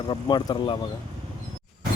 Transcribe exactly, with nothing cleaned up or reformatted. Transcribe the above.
Rub ಮಾಡ್ತಾರಲ್ಲ ಅವಾಗ.